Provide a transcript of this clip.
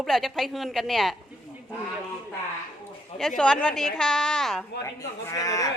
แล้วจะไปฮืนกันเนี่ย ยายสอนสวัสดีค่ะ ค่ะ